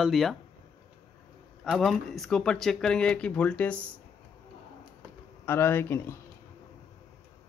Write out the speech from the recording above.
डाल दिया। अब हम इसके ऊपर चेक करेंगे कि वोल्टेज आ रहा है कि नहीं।